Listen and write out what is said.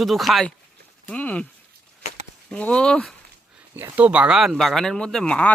শুধু খায়। ও এত বাগান, বাগানের মধ্যে মাছ।